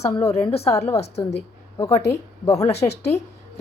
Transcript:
మాసంలో రెండుసార్లు వస్తుంది. ఒకటి బహుళ షష్ఠి.